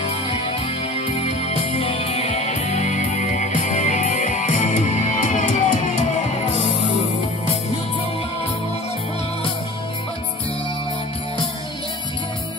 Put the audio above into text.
You took my world apart, but still I can't escape.